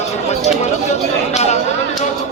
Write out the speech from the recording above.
మంచి మనసు చేసుకుని ఉండాలా. మొదటి రోజు.